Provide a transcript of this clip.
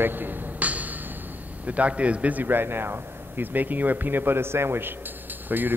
The doctor is busy right now. He's making you a peanut butter sandwich for you to